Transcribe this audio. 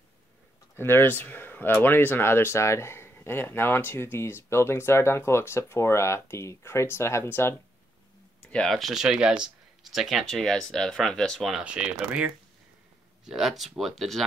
And there's one of these on the other side. And yeah, now onto these buildings that are identical except for the crates that I have inside. Yeah, I'll actually show you guys, since I can't show you guys the front of this one, I'll show you it over here. So that's what the design.